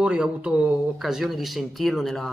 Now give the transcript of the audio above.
Ho avuto occasione di sentirlo nella